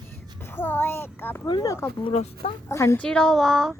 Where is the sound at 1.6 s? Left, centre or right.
Left.